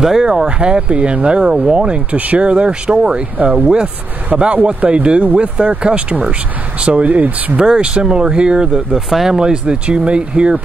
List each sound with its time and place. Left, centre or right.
0.0 s speech: centre
2.1 s speech: right
3.6 s speech: right
4.3 s speech: right
7.5 s speech: right
8.9 s speech: centre; by 10.6 s right